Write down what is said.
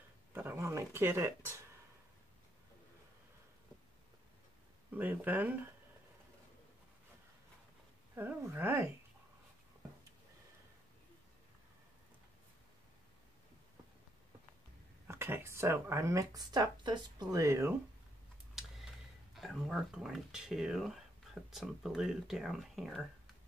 But I want to get it moving. All right. Okay, so I mixed up this blue and we're going to put some blue down here.